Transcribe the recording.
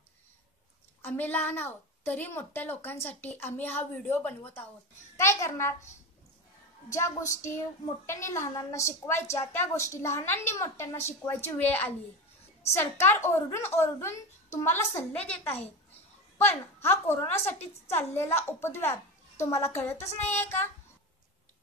आम्ही लहान आहोत तरी मोठ्या लोकांसाठी आम्ही हा व्हिडिओ बनवत आहोत. काय करणार, ज्या गोष्टी मोठ्यांनी लहानांना शिकवायच्या त्या गोष्टी लहानांनी मोठ्यांना शिकवायची वेळ आली. सरकार ओरडून ओरडून तुम्हाला सल्ले देत आहे, पण हा कोरोनासाठी चाललेला उपद्व्याप तुम्हाला कळतच नाही आहे का?